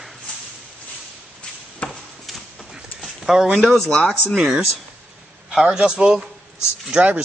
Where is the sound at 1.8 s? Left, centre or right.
Left.